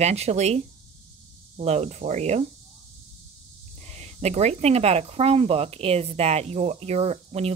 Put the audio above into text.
Eventually load for you. The great thing about a Chromebook is that when you